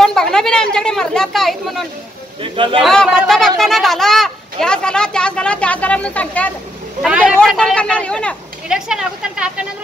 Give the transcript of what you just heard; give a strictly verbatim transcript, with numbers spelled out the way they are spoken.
कोण बघणार बी नाही आमच्याकडे मरल्यात का आहेत म्हणून. हा, मत बघताना घाला, याच घाला, त्याच घाला, त्याच घाला म्हणून सांगतात. आणि ते रोड कोण करणार येऊ ना. ಇಲೆಕ್ಷನ್ ಆಗೋ ತನಕ ಹಾಕೋಣ.